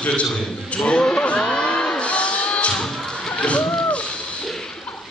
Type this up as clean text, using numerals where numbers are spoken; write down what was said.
결정해요.